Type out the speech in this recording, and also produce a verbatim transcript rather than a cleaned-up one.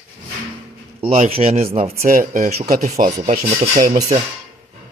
Лайф, що я не знав, це е, шукати фазу. Бачимо, торкаємося.